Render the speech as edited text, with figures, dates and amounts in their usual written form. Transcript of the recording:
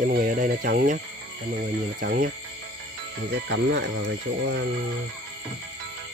Mọi người ở đây nó trắng nhá, mọi người nhìn nó trắng nhá. Mình sẽ cắm lại vào cái chỗ.